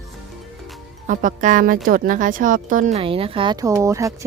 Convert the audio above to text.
เอาปากกามาจดนะคะ ชอบต้นไหนนะคะ โทรทักแช